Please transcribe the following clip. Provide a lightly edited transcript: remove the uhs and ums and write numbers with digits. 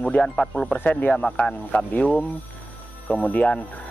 Kemudian 40% dia makan kambium, kemudian